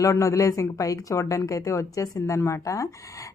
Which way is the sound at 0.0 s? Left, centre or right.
Left.